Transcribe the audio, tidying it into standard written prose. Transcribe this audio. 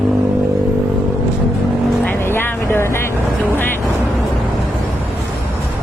ไปเดี๋ยวย่าไปเดินให้ดูให้